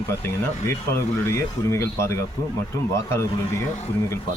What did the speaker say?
பார்த்தீங்கன்னா வேட்பாளர்களுடைய உரிமைகள் பாதுகாப்பு மற்றும் வாக்காளர்களுடைய உரிமைகள் பாதுகாப்பு.